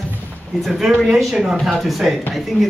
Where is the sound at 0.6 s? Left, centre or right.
Centre.